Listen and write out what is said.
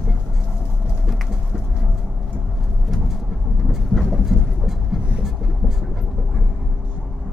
(no speech)